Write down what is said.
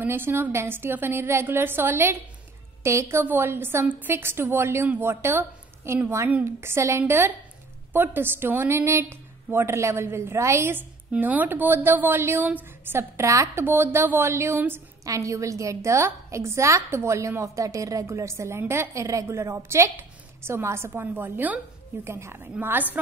Determination of density of an irregular solid. Take some fixed volume water in one cylinder, put a stone in it, water level will rise. Note both the volumes, subtract both the volumes, and you will get the exact volume of that irregular cylinder, irregular object. So mass upon volume you can have, and mass from